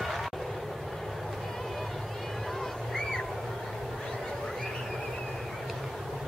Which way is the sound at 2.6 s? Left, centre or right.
Centre.